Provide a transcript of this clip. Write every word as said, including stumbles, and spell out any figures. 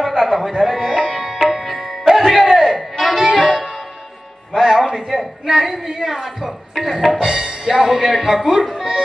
बताता हूँ, इधर इधर। ए, ठीक है। मैं आऊँ नीचे? नहीं मियाँ आठो। क्या हो गया ठाकुर?